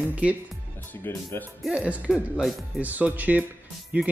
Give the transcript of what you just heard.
Kit. That's a good investment. Yeah, it's good. Like, it's so cheap. You can